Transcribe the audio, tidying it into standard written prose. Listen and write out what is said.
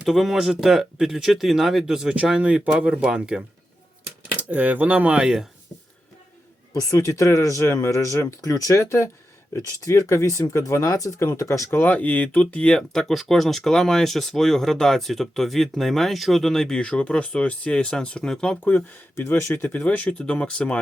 То ви можете підключити її навіть до звичайної павербанки. Вона має, по суті, три режими. Режим включити, четвірка, вісімка, дванадцятка, ну така шкала. І тут є також кожна шкала має ще свою градацію, тобто від найменшого до найбільшого. Ви просто ось цією сенсорною кнопкою підвищуєте, підвищуєте до максимального.